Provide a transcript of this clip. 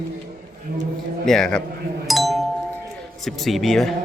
เนี่ยครับ 14B ไหม